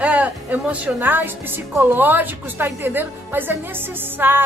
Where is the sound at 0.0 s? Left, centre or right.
Centre.